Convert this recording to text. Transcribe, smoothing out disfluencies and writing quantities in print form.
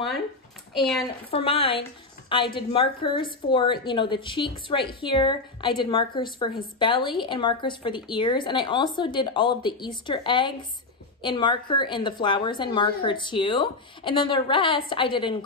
And for mine, I did markers for, you know, the cheeks right here. I did markers for his belly and markers for the ears. And I also did all of the Easter eggs in marker and the flowers in marker too. And then the rest I did in